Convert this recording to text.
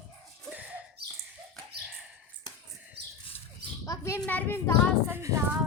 Bak benim mermim daha az, senin daha.